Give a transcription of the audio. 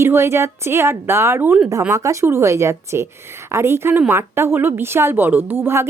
হয়ে যাচ্ছে আর দারুণ ধামাকা শুরু হয়ে যাচ্ছে। আর এইখানে মাঠটা হলো বিশাল বড়, দুভাগে।